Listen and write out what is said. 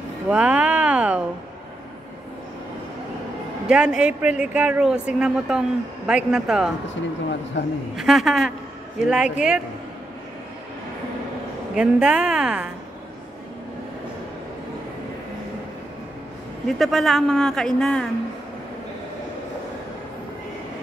Wow! John April Icarus, tingnan mo tong bike na to. You like it? Ganda! Dito pala ang mga kainan.